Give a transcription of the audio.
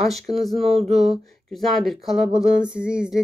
Aşkınızın olduğu, güzel bir kalabalığın sizi izlediği.